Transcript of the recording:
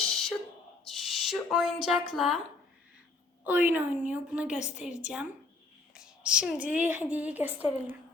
Şu oyuncakla oyun oynuyor. Bunu göstereceğim. Şimdi hadi gösterelim.